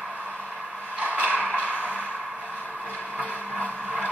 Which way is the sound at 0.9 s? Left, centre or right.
Right.